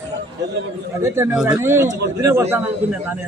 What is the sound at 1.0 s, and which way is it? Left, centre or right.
A man's voice, centre.